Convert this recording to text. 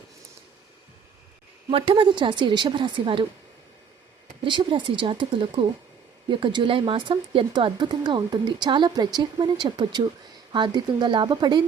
మొట్టమొదటి రాశి వృషభ రాశి వారు. వృషభ రాశి జాతకులకు ఈ యొక్క జూలై మాసం ఎంతో అద్భుతంగా ఉంటుంది. చాలా ప్రత్యేకమని చెప్పొచ్చు. ఆర్థికంగా లాభపడే.